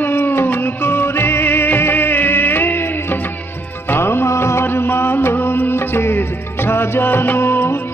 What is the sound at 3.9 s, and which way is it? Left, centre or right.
Music, left.